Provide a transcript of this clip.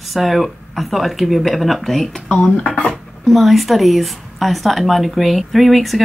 So I thought I'd give you a bit of an update on my studies. I started my degree 3 weeks ago.